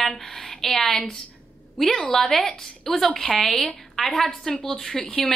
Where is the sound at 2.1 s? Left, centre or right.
Centre.